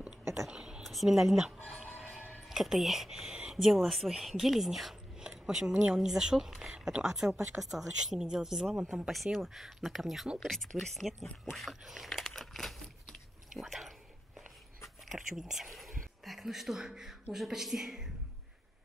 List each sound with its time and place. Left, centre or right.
0.5 s a sound: centre
0.8 s speech: centre
2.5 s a woman's voice: centre
5.2 s cutlery: centre
5.9 s a woman's voice: centre
10.5 s speech: centre
11.5 s crumpling: centre
13.6 s speech: centre
15.1 s speech: centre